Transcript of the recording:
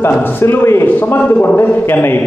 தன் சிலுவையை சுமந்து கொண்டு என்னை